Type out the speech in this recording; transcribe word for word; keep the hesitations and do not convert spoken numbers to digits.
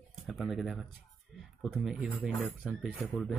আপনাদেরকে দেখাচ্ছি। প্রথমে এইভাবে ইন্ডাকশান পেজটা খুলবে।